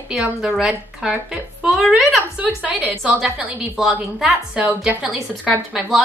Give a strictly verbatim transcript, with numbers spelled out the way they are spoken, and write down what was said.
Be on the red carpet for it. I'm so excited. So I'll definitely be vlogging that, so definitely subscribe to my vlog.